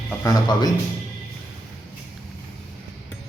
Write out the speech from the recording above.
আপনারা পাবেন।